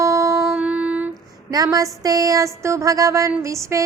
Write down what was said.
నమస్తే అస్తు భగవన్.